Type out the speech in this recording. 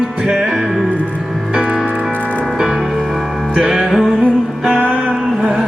배우, 때로는 악마.